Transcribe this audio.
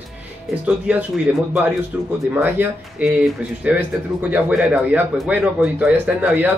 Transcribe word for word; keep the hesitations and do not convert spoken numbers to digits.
Estos días subiremos varios trucos de magia. Eh, pues si usted ve este truco ya fuera de Navidad, pues bueno, pues si todavía está en Navidad.